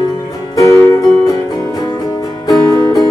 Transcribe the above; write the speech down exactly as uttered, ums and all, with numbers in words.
(no speech)